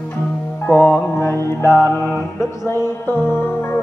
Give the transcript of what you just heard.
Có ngày đàn đất dây tơ.